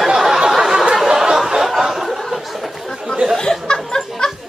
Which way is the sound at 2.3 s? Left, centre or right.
Centre.